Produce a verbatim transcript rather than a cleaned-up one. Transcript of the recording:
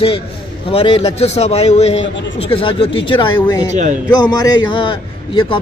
हमारे लेक्चरर साहब आए हुए हैं, उसके साथ जो टीचर आए हुए हैं, जो हमारे यहाँ ये।